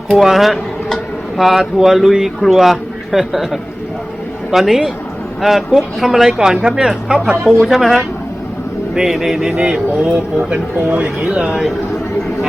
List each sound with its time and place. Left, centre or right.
0.1 s a man's voice: centre